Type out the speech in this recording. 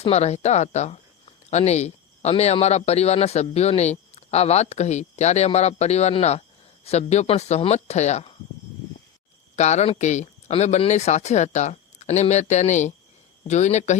માં રહેતા હતા અને અમે અમારા પરિવારના સભ્યોને આ વાત કહી ત્યારે અમારા પરિવારના સભ્યો પણ સહમત થયા, કારણ કે અમે બંને સાથે હતા અને મેં તેને જોઈને કહ્યું.